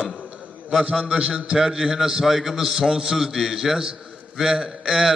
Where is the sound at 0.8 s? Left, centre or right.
Right.